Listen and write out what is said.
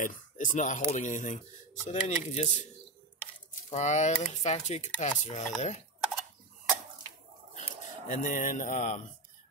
It's not holding anything. So then you can just pry the factory capacitor out of there. And then